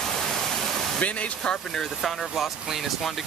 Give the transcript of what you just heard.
Ben H. Carpenter, the founder of Las Colinas, wanted to